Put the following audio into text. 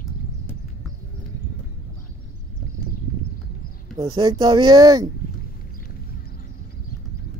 Lo acepta bien.